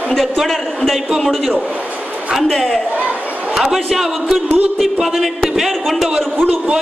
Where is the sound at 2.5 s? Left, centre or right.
Centre.